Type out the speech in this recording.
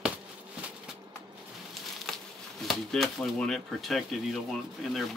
Because you definitely want it protected. You don't want it in there